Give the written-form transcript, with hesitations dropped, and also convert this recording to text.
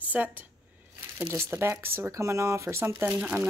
set. And just the backs were coming off or something. I'm